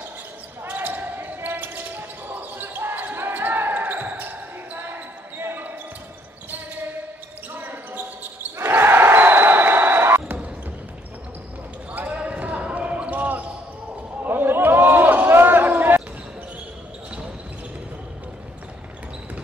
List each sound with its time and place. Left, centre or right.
0.7 s basketball bounce: right
7.5 s basketball bounce: right
8.5 s basketball bounce: right
11.9 s basketball bounce: right
14.2 s a sound: right